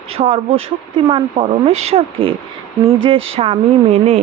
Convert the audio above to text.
সর্বশক্তিমান পরমেশ্বরকে নিজের স্বামী মেনে।